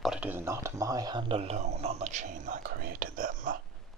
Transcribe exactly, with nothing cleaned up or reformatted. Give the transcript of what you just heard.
But it is not my hand alone on the chain that created them.